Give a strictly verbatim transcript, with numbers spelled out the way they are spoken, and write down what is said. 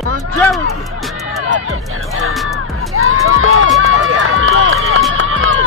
Jerry.